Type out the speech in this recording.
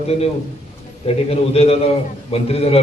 त्या ठिकाणी उदयदादा मंत्री झाला.